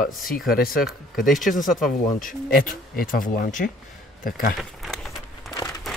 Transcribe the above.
Си харесах. Къде изчезна сега това воланче? Ето, е това воланче. Така.